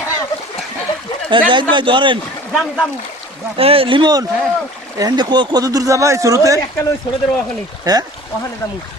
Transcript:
হ্যাঁ জাহিদ ভাই ধরেন। এ লিমন, এখান থেকে কত দূর যাবা এই স্রোতে? একটা লই ছোটদের ওখানে। হ্যাঁ। ওখানে যামু।